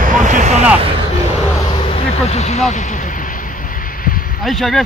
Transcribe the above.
Concesionată. E concesionată tot atunci. Aici aveți.